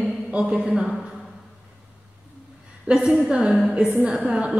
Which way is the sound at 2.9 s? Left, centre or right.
Right.